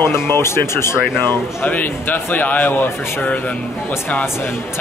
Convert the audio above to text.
The most interest right now? I mean, definitely Iowa for sure, then Wisconsin.